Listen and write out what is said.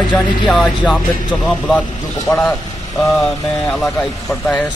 जाने की आज यहाँ पर चौगाम ब्लॉक जो कुपवाड़ा में इलाका एक पड़ता है।